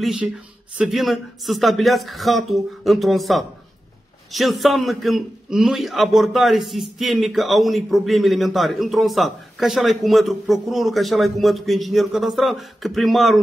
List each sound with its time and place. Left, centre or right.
0.0 s a man's voice: centre